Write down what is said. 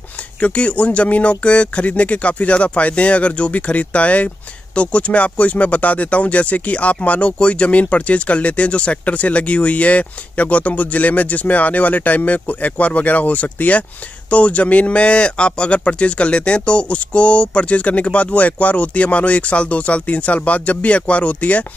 क्योंकि उन ज़मीनों के ख़रीदने के काफ़ी ज़्यादा फ़ायदे हैं अगर जो भी ख़रीदता है। तो कुछ मैं आपको इसमें बता देता हूं, जैसे कि आप मानो कोई ज़मीन परचेज कर लेते हैं जो सेक्टर से लगी हुई है या गौतम बुद्ध ज़िले में, जिसमें आने वाले टाइम में एक्वायर वगैरह हो सकती है, तो उस ज़मीन में आप अगर परचेज कर लेते हैं तो उसको परचेज करने के बाद वो एक्वायर होती है, मानो 1 साल 2 साल 3 साल बाद जब भी एक्वायर होती है।